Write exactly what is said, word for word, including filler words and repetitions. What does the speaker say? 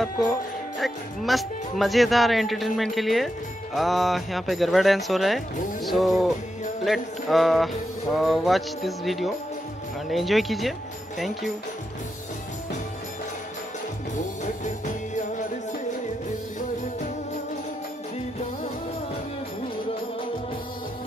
आपको एक मस्त मज़ेदार एंटरटेनमेंट के लिए आ, यहाँ पे गरबा डांस हो रहा है। So let watch this video and enjoy कीजिए। Thank you.